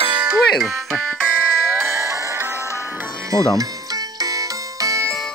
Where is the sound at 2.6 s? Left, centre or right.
Left.